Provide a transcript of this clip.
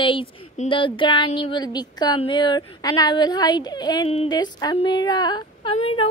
The granny will become here and I will hide in this Amira. Amira,